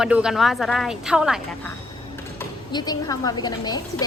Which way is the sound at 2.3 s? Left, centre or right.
Centre.